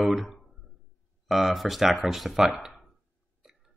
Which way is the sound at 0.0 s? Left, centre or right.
Centre.